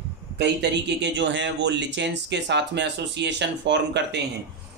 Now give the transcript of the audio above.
कई तरीके के जो हैं वो लिचेंस के साथ में एसोसिएशन फॉर्म करते हैं।